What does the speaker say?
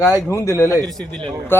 गाय घेऊन दिलेले आहे. खात्रीशीर दिलेलं. तर.